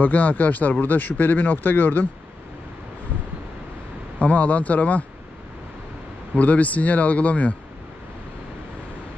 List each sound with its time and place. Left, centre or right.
0.0 s speech: left
4.2 s speech: left
6.3 s speech: left